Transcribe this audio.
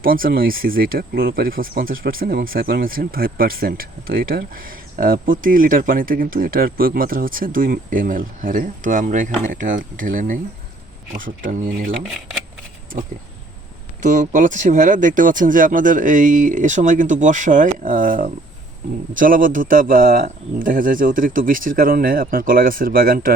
55 EC, যেটা chlorpyrifos 50% এবং cypermethrin 5%। তো এটার প্রতি লিটার পানিতে কিন্তু এটার প্রয়োগ মাত্রা হচ্ছে 2 ml হারে। তো আমরা এখানে এটা ঢেলে নেই, ওষুধটা নিয়ে নিলাম। ওকে, তো কলা চাষি ভাইরা দেখতে পাচ্ছেন যে আপনাদের এ সময় কিন্তু বর্ষায় জলাবদ্ধতা বা দেখা যায় যে অতিরিক্ত বৃষ্টির কারণে আপনার কলা গাছের বাগানটা।